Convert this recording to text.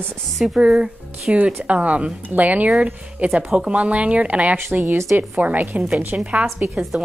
Super cute lanyard. It's a Pokemon lanyard, and I actually used it for my convention pass because the